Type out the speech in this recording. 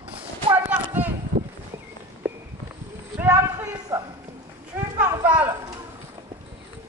Poignardée. Béatrice, tuée par balle.